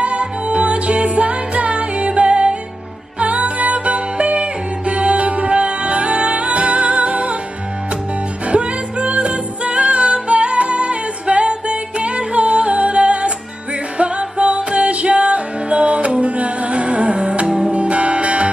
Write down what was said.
Watch as I'm diving, I'll never meet the ground. Breeze through the surface where they can't hold us. We're far from the shallow now.